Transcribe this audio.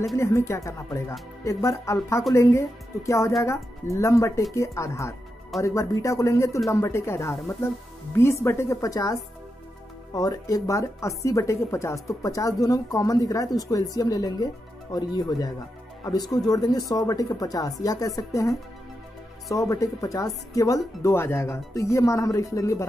के लिए हमें क्या करना पड़ेगा, एक बार अल्फा को लेंगे तो क्या हो जाएगा, लंब बटे के आधार, और एक बार बीटा को लेंगे तो लंब बटे के आधार, मतलब 20 बटे के 50 और एक बार 80 बटे के 50। तो 50 दोनों में कॉमन दिख रहा है तो उसको एलसीएम ले लेंगे और ये हो जाएगा। अब इसको जोड़ देंगे 100 बटे के 50, या कह सकते हैं 100 बटे के 50 केवल 2 आ जाएगा। तो ये मान हम रख लेंगे।